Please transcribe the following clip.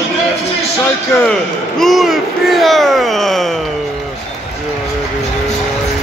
Schalke 04.